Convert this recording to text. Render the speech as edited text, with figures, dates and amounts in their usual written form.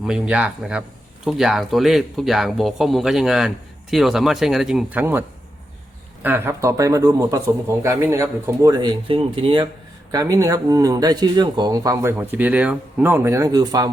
ไม่ยุ่งยากนะครับ ทุกอย่างตัวเลขทุกอย่างบอกข้อมูลการใช้งาน ที่เราสามารถใช้งานได้จริงทั้งหมด ครับต่อไปมาดูโหมดผสมของ Garmin นะครับหรือ combo นั่นเอง ซึ่งทีนี้ครับ Garmin นะครับหนึ่งได้ชื่อเรื่องของความไวของ GPS แล้ว นอกจากนั้นคือความ